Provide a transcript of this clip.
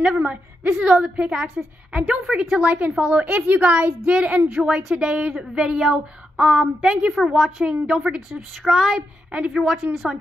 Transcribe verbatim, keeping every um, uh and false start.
Never mind. This is all the pickaxes. And don't forget to like and follow if you guys did enjoy today's video. Um, thank you for watching. Don't forget to subscribe. And if you're watching this on